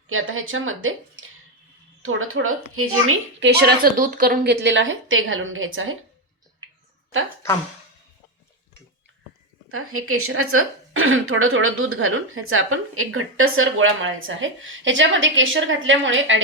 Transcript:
की आता ह्याच्यामध्ये थोडं थोडं हे जे मी केशराचं दूध करून घेतलेलं आहे ते घालून घ्यायचं आहे. आता थांब. आता हे केशराचं थोडं थोडं दूध घालून ह्याचा आपण एक घट्टसर गोळा मळायचा आहे. ह्याच्यामध्ये केशर घातल्यामुळे.